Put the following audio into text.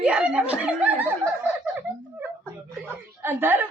અંધારું.